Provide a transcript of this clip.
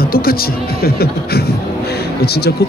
똑같이. 진짜.